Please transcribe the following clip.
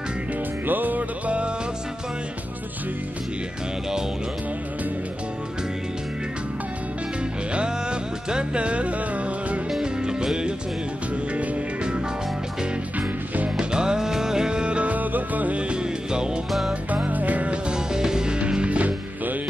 Lord, about some things that she had on her mind. I pretended hard to pay attention, but I had other things on my mind.